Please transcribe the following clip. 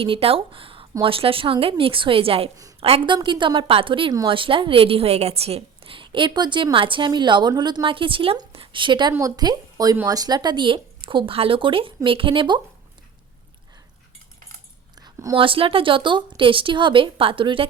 চিনিটাও মশলার সঙ্গে মিক্স হয়ে যায়। একদম কিন্তু আমার পাতুরির মশলা রেডি হয়ে গেছে। এরপর যে মাছে আমি লবণ হলুদ মাখিয়েছিলাম সেটার মধ্যে ওই মশলাটা দিয়ে খুব ভালো করে মেখে নেব। মশলাটা যত টেস্টি হবে পাতুরিটা।